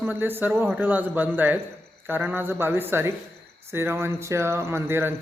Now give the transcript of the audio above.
मधले सर्व हॉटेल आज बंद आहेत, कारण आज 22 तारीख श्रीरामांच्या मंदिरांची.